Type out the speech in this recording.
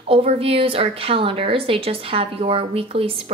overviews or calendars. They just have your weekly spread.